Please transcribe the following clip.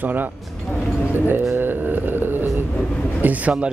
Sonra insanlar.